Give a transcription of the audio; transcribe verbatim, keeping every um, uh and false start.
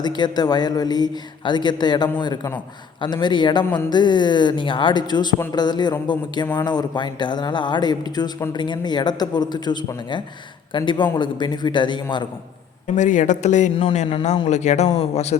அதுக்கேற்ற வயல்வெளி, அதுக்கேற்ற இடமும் இருக்கணும். அந்தமாரி இடம் வந்து நீங்கள் ஆடு சூஸ் பண்ணுறதுலையும் ரொம்ப முக்கியமான ஒரு பாயிண்ட்டு. அதனால் ஆடு எப்படி சூஸ் பண்ணுறீங்கன்னு இடத்த பொறுத்து சூஸ் பண்ணுங்கள். கண்டிப்பாக உங்களுக்கு பெனிஃபிட் அதிகமாக இருக்கும். அதேமாரி இடத்துல இன்னொன்று என்னென்னா, உங்களுக்கு இடம் வசதி.